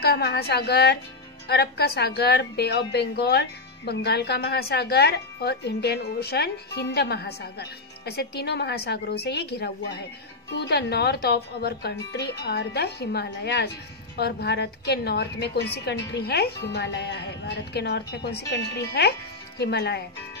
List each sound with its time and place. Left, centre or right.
0.0 s a woman's voice: left